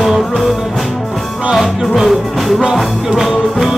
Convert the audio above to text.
Ruby, rock and roll, rock and roll.